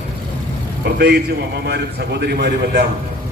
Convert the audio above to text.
പ്രത്യേകിച്ചും അമ്മമാരും സഹോദരിമാരുമെല്ലാം.